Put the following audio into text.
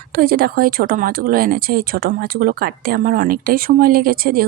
তো এই যে দেখো, এই ছোটো মাছগুলো এনেছে, এই ছোটো মাছগুলো কাটতে আমার অনেকটাই সময় লেগেছে।